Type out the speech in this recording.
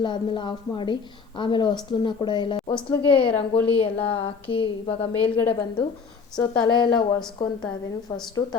ಆದಮೇಲೆ ಆಫ್ ಮಾಡಿ, ಆಮೇಲೆ ಹೊಸ್ಲನ್ನ ಕೂಡ ಎಲ್ಲ ಹೊಸ್ಲಿಗೆ ರಂಗೋಲಿ ಎಲ್ಲ ಹಾಕಿ ಇವಾಗ ಮೇಲ್ಗಡೆ ಬಂದು ಸೊ ತಲೆ ಎಲ್ಲ ಒರೆಸ್ಕೊತಾ ಇದ್ದೀನಿ ಫಸ್ಟು.